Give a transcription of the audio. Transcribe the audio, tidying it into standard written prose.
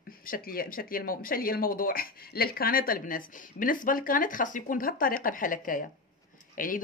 مشى ليا الموضوع لل canette البنات. بالنسبة لل canette خاص يكون بهذه الطريقة بحال هكايا، يعني.